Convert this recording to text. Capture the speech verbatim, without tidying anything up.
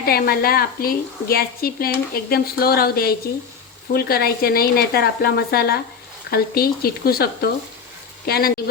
टायमाला आपली गॅसची फ्लेम एकदम स्लो राहू द्यायची, फुल करायचे नाही, नाहीतर आपला मसाला खालती चिटकू शकतो. त्यानंतर.